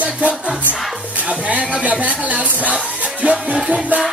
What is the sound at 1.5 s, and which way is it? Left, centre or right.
Speech, right.